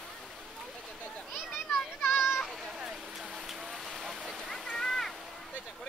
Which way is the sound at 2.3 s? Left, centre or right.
Centre.